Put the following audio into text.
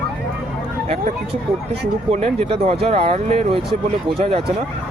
একটা কিছু করতে শুরু করলেন, যেটা ধ্বজার আড়ালে রয়েছে বলে বোঝা যাচ্ছে না।